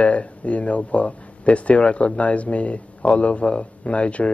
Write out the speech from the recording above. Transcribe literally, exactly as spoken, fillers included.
There, you know, but they still recognize me all over Nigeria.